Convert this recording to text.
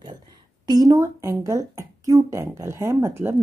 तीनों angle acute angle है, मतलब।